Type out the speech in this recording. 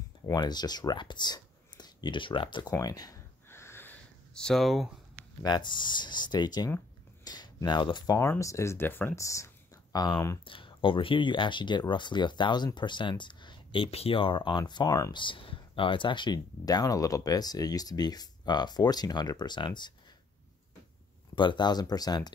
One is just wrapped. You just wrap the coin. So that's staking. Now the farms is different. Over here, you actually get roughly 1,000% APR on farms. It's actually down a little bit. It used to be 1,400%, but 1,000%